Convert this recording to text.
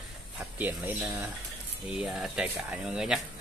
Phát triển lên thì trẻ cá nha mọi người nhé.